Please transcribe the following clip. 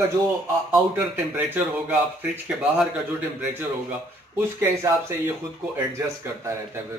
जो outer temperature होगा, fridge के बाहर का जो टेम्परेचर होगा, उसके हिसाब से ये खुद को एडजस्ट करता रहता है।